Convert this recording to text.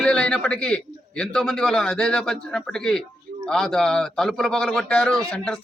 అయినప్పటికీ ఎంతో మంది వాళ్ళని అధైర్యపరిచినప్పటికీ ఆ తలుపులు పగలగొట్టారు, సెంటర్.